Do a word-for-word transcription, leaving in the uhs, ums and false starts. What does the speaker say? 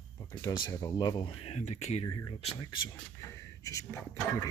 Bucket does have a level indicator here, looks like, so just pop the hood.